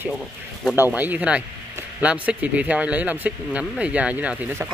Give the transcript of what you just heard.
Triệu một đầu máy như thế này. Lam xích thì tùy theo anh lấy lam xích ngắn hay dài như nào thì nó sẽ có.